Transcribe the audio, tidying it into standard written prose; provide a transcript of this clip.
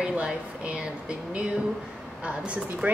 Life and the new, this is the brand